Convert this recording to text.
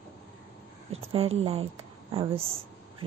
It felt like I was